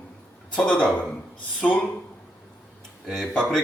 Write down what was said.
Co dodałem? Sól, paprykę.